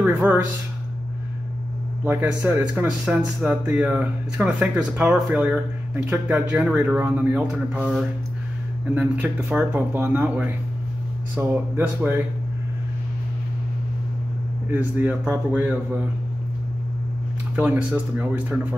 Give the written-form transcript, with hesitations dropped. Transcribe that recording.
Reverse, like I said, it's going to sense that it's going to think there's a power failure and kick that generator on the alternate power, and then kick the fire pump on that way. So this way is the proper way of filling the system. You always turn the fire.